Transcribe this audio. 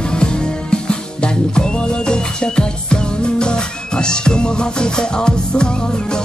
Ben kovaladıkça kaçsan da, aşkımı hafife alsan da.